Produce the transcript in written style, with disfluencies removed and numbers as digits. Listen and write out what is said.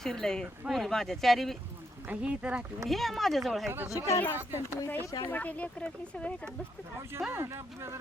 शिरलंय पोरी माझ्या चारी बी. ही इथं राहते. हे माझ्याजवळ आहे इथं. शिकायला असतं तू इथं. इतके मोठे लेकरं हे सगळे ह्याच्यात बसतात.